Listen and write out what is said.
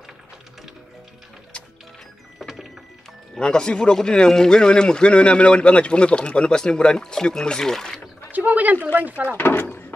Nanga sivuta kuti ine munthu wene amene wandipanga chipongwe pakhomo pano pasine kurani sindikumuziwa. Chipongwe cha mtundu wanji, Farao?